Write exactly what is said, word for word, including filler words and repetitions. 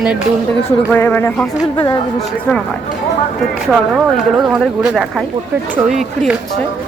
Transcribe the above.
দুল থেকে শুরু করে মানে হস্তশিল্পের যারা জিনিসপত্র হয়। তো চলো ওইগুলো তোমাদের ঘুরে দেখাই। পোর্ট্রেট ছবি বিক্রি হচ্ছে।